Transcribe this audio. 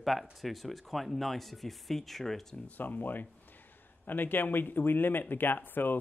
Back to, so it's quite nice if you feature it in some way. And again, we limit the gap fill.